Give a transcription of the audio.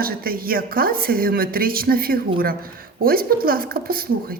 Яка це геометрична фігура? Ось, будь ласка, послухайте.